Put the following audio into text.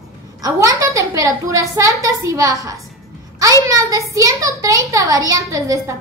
Aguanta temperaturas altas y bajas. Hay más de 130 variantes de esta